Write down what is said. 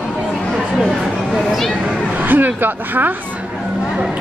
And we've got the half.